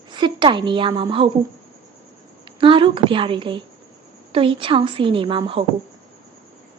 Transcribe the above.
စစ်တိုက်နေရမှာမဟုတ်ဘူး။ငါတို့ကဗျာတွေလေသွေးချောင်းစီးနေမှာမဟုတ်ဘူး။